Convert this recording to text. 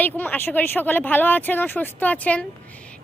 আলাইকুম, আশা করি সকলে ভালো আছেন ও সুস্থ আছেন।